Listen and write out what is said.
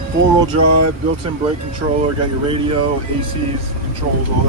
Four-wheel drive, built-in brake controller, got your radio, ACs, controls, all